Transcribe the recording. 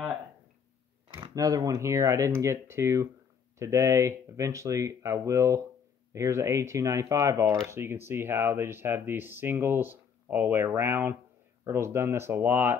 Got another one here I didn't get to today. Eventually I will. Here's an 8295R, so you can see how they just have these singles all the way around. Ertl's done this a lot.